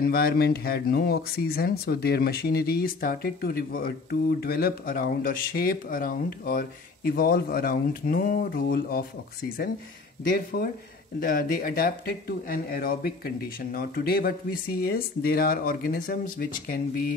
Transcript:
Environment had no oxygen, so their machinery started to develop around or shape around or evolve around no role of oxygen. Therefore, they adapted to an aerobic condition. Now today what we see is there are organisms which can be